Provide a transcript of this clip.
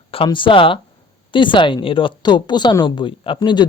খামসা তিসাইন এর অর্থ 95। আপনি যদি